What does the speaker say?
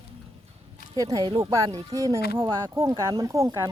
เฮ็ดให้ลูกบ้านอีกที่หนึ่งเพราะว่าโครงการมันโครงการ